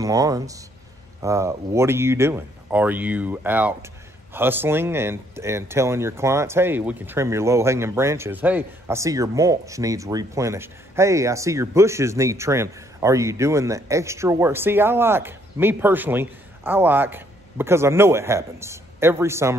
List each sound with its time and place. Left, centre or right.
0.0 s speech: centre